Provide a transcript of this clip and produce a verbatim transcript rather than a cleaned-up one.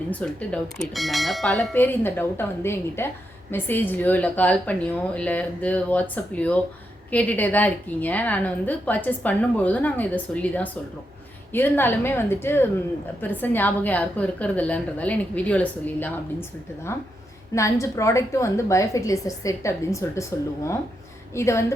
அப்படின்னு சொல்லிட்டு டவுட் கேட்டிருந்தாங்க. பல பேர் இந்த டவுட்டை வந்து என்கிட்ட மெசேஜ்லேயோ இல்லை கால் பண்ணியோ இல்லை வந்து வாட்ஸ்அப்லேயோ கேட்டுகிட்டே தான் இருக்கீங்க. நான் வந்து பர்ச்சேஸ் பண்ணும்பொழுதும் நாங்கள் இதை சொல்லி தான் சொல்கிறோம். இருந்தாலுமே வந்துட்டு பெருசாக ஞாபகம் யாருக்கும் இருக்கிறது இல்லைன்றதால எனக்கு வீடியோவில் சொல்லிடலாம் அப்படின்னு சொல்லிட்டு தான். இந்த அஞ்சு ப்ராடக்ட்டும் வந்து bio fertiliser set அப்படின்னு சொல்லிட்டு சொல்லுவோம். இதை வந்து.